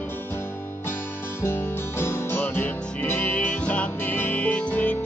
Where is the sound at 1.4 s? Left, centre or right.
Left.